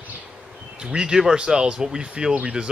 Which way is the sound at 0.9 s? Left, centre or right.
Centre.